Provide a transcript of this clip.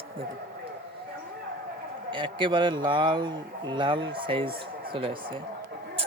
দেখুন, একেবারে লাল লাল সাইজ চলে আসছে।